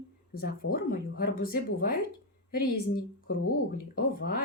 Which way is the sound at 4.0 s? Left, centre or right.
Left.